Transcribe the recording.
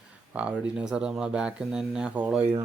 അപ്പോൾ ആ ഒരു ഡിനോസർ നമ്മളെ ബാക്കിൽ നിന്ന് തന്നെ ഫോളോ ചെയ്യുന്നുണ്ട്.